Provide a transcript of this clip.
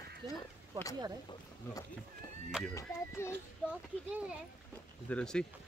क्या पॉटी आ रहा है? वीडियो है। डॉग किधर है? इधर ऐसे।